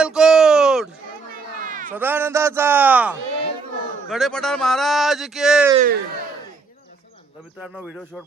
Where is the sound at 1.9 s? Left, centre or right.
Centre.